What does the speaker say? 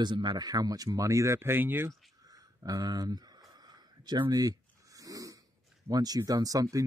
Doesn't matter how much money they're paying you. Generally, once you've done something,